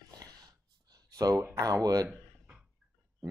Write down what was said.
So our